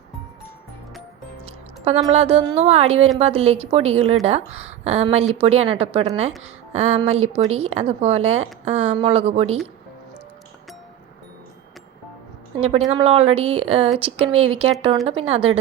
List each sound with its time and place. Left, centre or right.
1.5 s a woman's voice: right
12.5 s a woman's voice: right